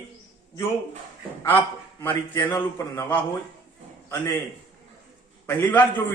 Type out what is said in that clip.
જો આપ મારી ચેનલ ઉપર નવા હોય અને પહેલીવાર જો.